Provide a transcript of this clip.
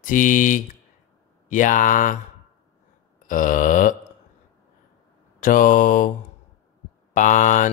鸡、鸭、鹅、粥、班。